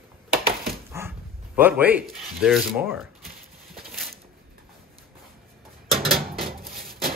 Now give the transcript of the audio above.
But wait, there's more.